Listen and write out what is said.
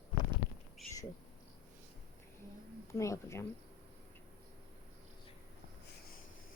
Şu. Bunu yapacağım.